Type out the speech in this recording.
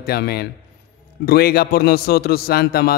Amén. Ruega por nosotros, Santa Madre.